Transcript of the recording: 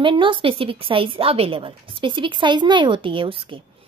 में no specific size available, specific size नहीं होती है उसके।